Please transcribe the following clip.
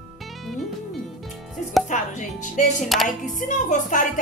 Vocês gostaram, gente? Deixem like. Se não gostarem